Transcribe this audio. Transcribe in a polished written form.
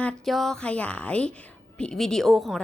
ารถย่อขยาย วิดีโอของ